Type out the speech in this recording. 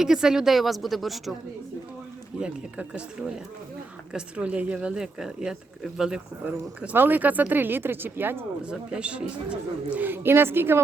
Скільки це людей у вас буде борщу? Яка каструля? Каструля є велика, я так велику беру каструлю. Велика це 3 літри чи 5? За 5-6. І наскільки вам